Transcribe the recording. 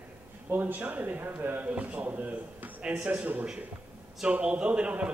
Well, in China they have what's called ancestor worship. So although they don't have a